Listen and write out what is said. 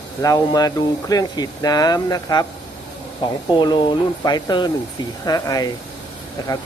เรามาดูเครื่องฉีดน้ำนะครับ ของโปโลรุ่นไฟเตอร์ 145i นะครับ